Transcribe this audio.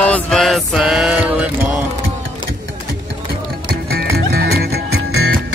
Розвеселимо.